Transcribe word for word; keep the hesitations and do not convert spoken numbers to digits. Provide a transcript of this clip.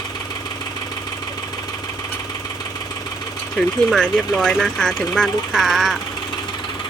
ถึงที่หมายเรียบร้อยนะคะ ถึงบ้านลูกค้า